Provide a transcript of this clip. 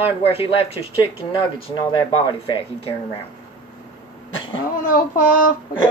Where he left his chicken nuggets and all that body fat he carrying around. I don't know, Pa. We got